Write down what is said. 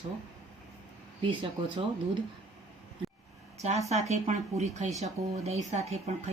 પી શકો છો દૂધ. ચા સાથે પણ પૂરી ખાઈ શકો, દહીં સાથે પણ ખાઈ.